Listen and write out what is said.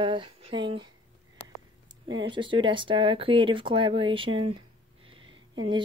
Thing. And it's just Dudesta, a creative collaboration. And these